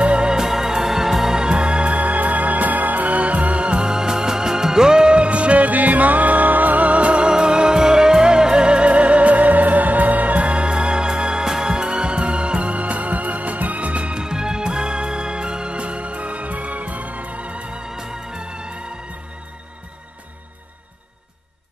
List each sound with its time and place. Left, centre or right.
0.0 s organ: right
0.3 s music: centre
1.3 s music: right
2.0 s music: right
5.7 s music: right
10.5 s music: right
14.1 s music: right
17.8 s music: right